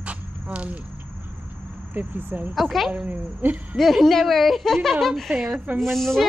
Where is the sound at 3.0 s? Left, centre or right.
Right.